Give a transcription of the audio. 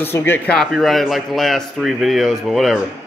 This will get copyrighted like the last three videos, but whatever.